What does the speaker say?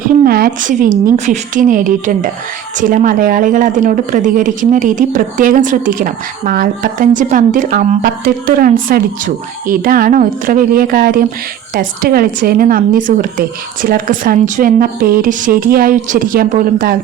Match winning 50 നേടിയിട്ടുണ്ട്. ചില മലയാളികൾ അതിനോട് പ്രതികരിക്കുന്ന രീതി പ്രത്യേകം ശ്രദ്ധിക്കണം. 45 പന്തിൽ 58 റൺസ് അടിച്ചു. ഇതാണോ ഇത്ര വലിയ കാര്യം? ടെസ്റ്റ് കളിച്ചതിന് നന്ദി സുഹൃത്തേ. ചിലർക്ക് സഞ്ജു എന്ന പേര് ശരിയായി ഉച്ചരിക്കാൻ പോലും.